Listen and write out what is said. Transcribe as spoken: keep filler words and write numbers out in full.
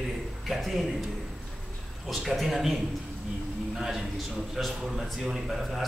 Catene o scatenamenti di, di immagini che sono trasformazioni parafrastiche.